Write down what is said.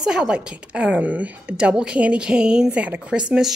Also had like double candy canes. They had a Christmas